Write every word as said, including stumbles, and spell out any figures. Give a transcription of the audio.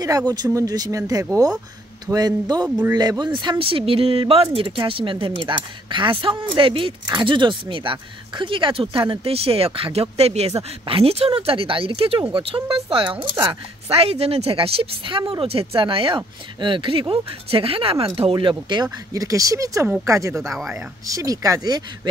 라고 주문 주시면 되고, 도엔도 물레분 삼십일 번 이렇게 하시면 됩니다. 가성 대비 아주 좋습니다. 크기가 좋다는 뜻이에요. 가격 대비해서 만 이천 원짜리다. 이렇게 좋은 거 처음 봤어요. 자, 사이즈는 제가 십삼으로 쟀잖아요. 어, 그리고 제가 하나만 더 올려볼게요. 이렇게 십이 점 오까지도 나와요. 십이까지.